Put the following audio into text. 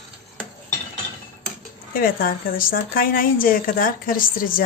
Evet arkadaşlar, kaynayıncaya kadar karıştıracağım.